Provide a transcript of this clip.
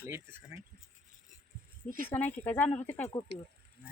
येतेस का नाही? येतीस का नाही की काय जाणार होते काय कोपीवर?